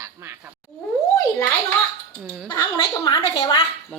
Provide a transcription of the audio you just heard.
มากครับ อุ้ยหลายเนาะ ไปหาหม่องไหนจะหมาได้แท้วะ หม่อง